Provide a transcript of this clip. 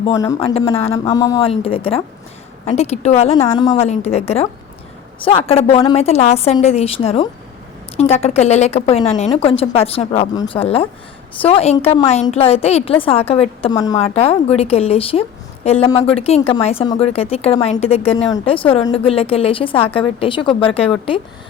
బోనం అంటే మా నాన్నమ్మ అమ్మమ్మ వాళ్ళ ఇంటి దగ్గర, అంటే కిట్టు వాళ్ళ నానమ్మ వాళ్ళ ఇంటి దగ్గర. సో అక్కడ బోనం అయితే లాస్ట్ సండే తీసినారు. ఇంకా అక్కడికి వెళ్ళలేకపోయినా నేను కొంచెం పర్సనల్ ప్రాబ్లమ్స్ వల్ల. సో ఇంకా మా ఇంట్లో అయితే ఇట్లా సాక పెడతాం అన్నమాట గుడికి వెళ్ళేసి, ఎల్లమ్మ గుడికి ఇంకా మైసమ్మ గుడికి అయితే ఇక్కడ మా ఇంటి దగ్గరనే ఉంటాయి. సో రెండు గుళ్ళకి వెళ్ళేసి సాక పెట్టేసి కొబ్బరికాయ కొట్టి.